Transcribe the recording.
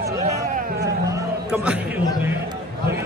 Come on.